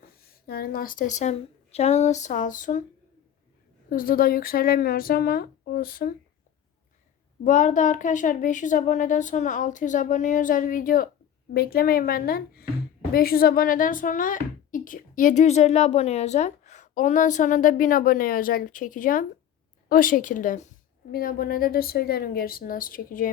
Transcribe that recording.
Yani nasıl desem, canınız sağ olsun. Hızlı da yükselemiyoruz ama olsun. Bu arada arkadaşlar, 500 aboneden sonra 600 aboneye özel video beklemeyin benden. 500 aboneden sonra 750 aboneye özel. Ondan sonra da 1000 aboneye özel çekeceğim. O şekilde. 1000 abonede de söylerim gerisini nasıl çekeceğimi.